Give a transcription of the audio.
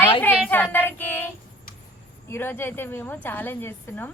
Hi friends అందరికి. ఈరోజు అయితే మేము ఛాలెంజ్ చేస్తున్నాం.